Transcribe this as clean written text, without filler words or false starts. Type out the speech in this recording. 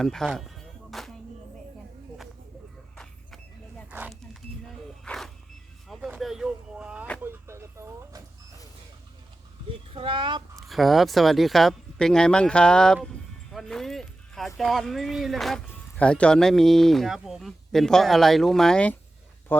ผ้า บ่มีใครนี่แบะกัน เดี๋ยวอยากไปทันทีเลย เอาเป็นเบยโยกหัวไปเตะกระโต ดีครับ ครับ สวัสดีครับ เป็นไงมั่งครับ วันนี้ขาจรไม่มีเลยครับ ขาจรไม่มี ครับผม เป็นเพราะอะไรรู้ไหม พอ